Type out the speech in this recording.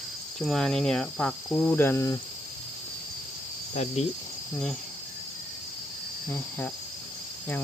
Cuman ini ya, paku dan tadi nih ya, yang.